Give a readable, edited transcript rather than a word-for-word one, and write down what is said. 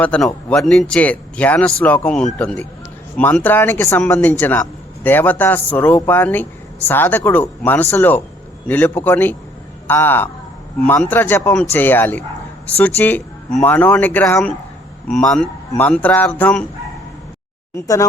దేవతను వర్ణించే ధ్యాన శ్లోకం ఉంటుంది. మంత్రానికి సంబంధించిన దేవతా స్వరూపాన్ని సాధకుడు మనసులో నిలుపుకొని ఆ మంత్రజపం చేయాలి. శుచి, మనోనిగ్రహం, మంత్రార్థం చింతనం.